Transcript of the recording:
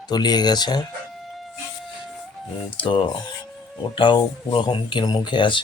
তলিয়ে গেছে। তো ওটাও পুরো হুমকির মুখে আছে।